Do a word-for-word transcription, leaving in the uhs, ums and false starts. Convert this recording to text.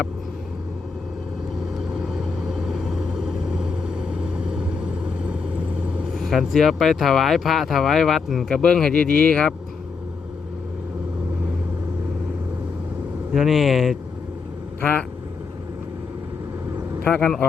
คันเสียไปถวายพระถวายวัดก็เบิ้งให้ดีๆครับ เดี๋ยวนี้ พระ พากันออก